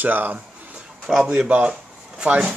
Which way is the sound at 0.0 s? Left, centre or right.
Right.